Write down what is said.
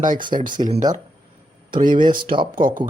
Dioxide cylinder, 3-way stop കോക്കുകൾ.